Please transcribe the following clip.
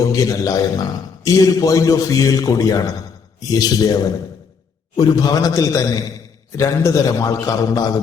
യോഗ്യനല്ല എന്നാണ്. ഈ ഒരു പോയിന്റ് ഓഫ് വ്യൂവിൽ കൂടിയാണ് യേശുദേവൻ ഒരു ഭവനത്തിൽ തന്നെ രണ്ടു തരം ആൾക്കാർ ഉണ്ടാകും.